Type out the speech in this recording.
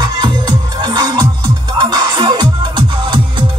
(no speech)